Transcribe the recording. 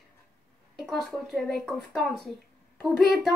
Ik was gewoon 2 weken op vakantie. Probeer dan.